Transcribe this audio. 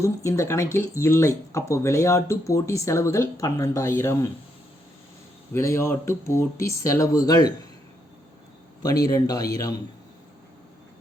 இந்த கணக்கில் இல்லை. அப்போ விளையாட்டு போட்டி செலவுகள் 12,000. விளையாட்டு போட்டி செலவுகள் 12,000.